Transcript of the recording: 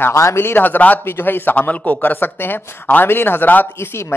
आमिलीन हज़रात भी जो है इस अमल को कर सकते हैं। आमिलीन हज़रात इसी।